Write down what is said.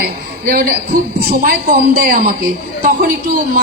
যে খুব সময় কম দেয় আমাকে, তখন একটু।